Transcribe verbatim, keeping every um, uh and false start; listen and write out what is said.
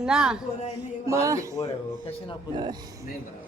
ना मग. पोर आहे हो, कशाला आपण? नाही बरोबर.